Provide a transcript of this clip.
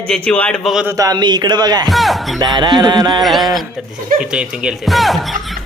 ज्याची वाट बघत होतो आम्ही, इकडे बघा. ना ना ना ना ना. तर दिसेल, इथून इथून गेलते.